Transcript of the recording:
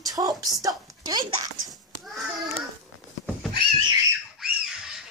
Top, stop doing that.